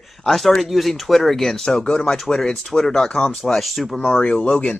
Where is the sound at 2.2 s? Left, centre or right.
Centre.